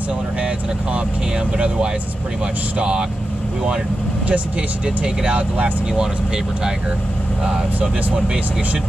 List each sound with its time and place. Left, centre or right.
2.8 s speech: right
4.3 s speech: right
7.4 s speech: right